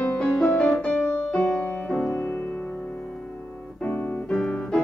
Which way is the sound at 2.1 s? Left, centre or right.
Left.